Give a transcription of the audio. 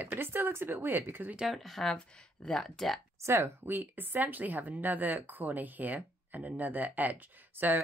But it still looks a bit weird because we don't have that depth. So we essentially have another corner here and another edge. So